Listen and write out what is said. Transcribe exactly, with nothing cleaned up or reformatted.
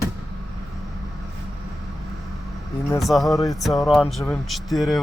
І не загориться оранжевим чотири.